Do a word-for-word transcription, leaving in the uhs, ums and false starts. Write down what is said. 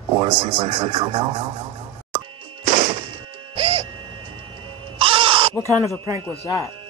Wanna see my head come off? What kind of a prank was that?